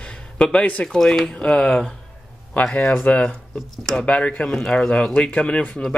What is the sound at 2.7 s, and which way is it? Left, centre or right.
Speech, left.